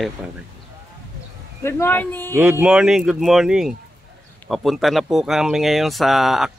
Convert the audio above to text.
Pare. Good morning! Good morning, good morning. Papunta na po kami ngayon sa